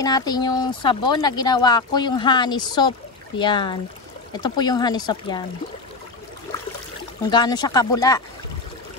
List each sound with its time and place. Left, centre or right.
0.0 s speech: centre
7.2 s speech: centre